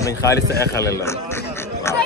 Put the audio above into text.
Nañ xaalis te ay xale la, waaw.